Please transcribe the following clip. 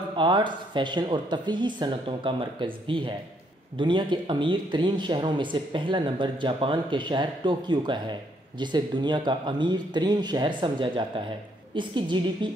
Arts, fashion और तफरीही सनअतों का मरकज़ भी है। दुनिया के अमीर तरीन शहरों में से पहला नंबर जापान के शहर टोक्यो का है, जिसे दुनिया का अमीर तरीन शहर समझा जाता है। इसकी जीडीपी।